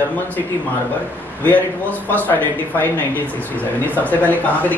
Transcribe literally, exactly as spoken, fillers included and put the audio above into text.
German city Marburg, where it was first identified in nineteen sixty-seven. ये सबसे पहले कहाँ पे?